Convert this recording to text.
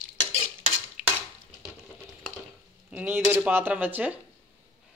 ഇനി ഇതൊരു പാത്രം വെച്ച്.